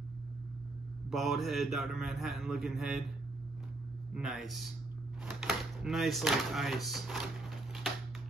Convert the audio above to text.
Bald head, Dr. Manhattan looking head. Nice. Nice like ice.